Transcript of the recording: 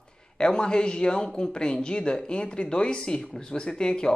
É uma região compreendida entre dois círculos. Você tem aqui, ó,